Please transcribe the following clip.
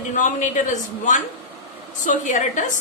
Denominator is 1. So here it is.